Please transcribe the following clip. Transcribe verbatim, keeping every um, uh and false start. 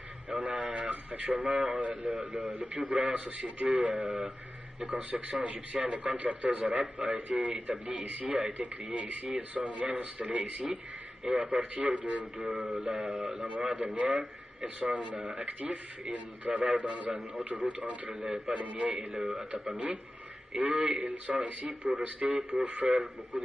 On a actuellement le, le, le plus grand société euh, de construction égyptienne, les Contracteurs Arabes, a été établie ici, a été créée ici, ils sont bien installés ici. Et à partir de, de la, la mois dernière, ils sont actifs, ils travaillent dans une autoroute entre le Palmier et le Atapami. Et ils sont ici pour rester, pour faire beaucoup.